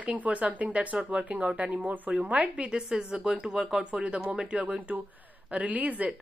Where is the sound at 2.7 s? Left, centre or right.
Centre.